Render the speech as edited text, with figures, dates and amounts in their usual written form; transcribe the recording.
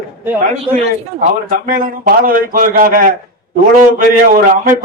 தடுத்து அவர் சம்மேளனம் வாழ வைப்பதற்காக இவ்வளவு பெரிய ஒரு அமைப்பு.